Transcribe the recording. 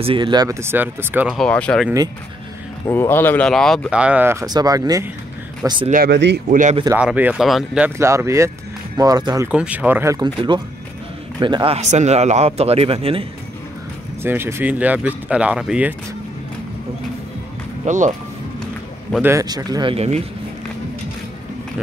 هذه اللعبة السعر التذكرة هو 10 جنيه، وأغلب الألعاب 7 جنيه، بس اللعبة دي ولعبة العربية. طبعا لعبة العربيات ما وريتها لكمش، هوريها لكم دلوقتي، من أحسن الألعاب تقريبا هنا زي ما شايفين لعبة العربيات. يلا، وده شكلها الجميل.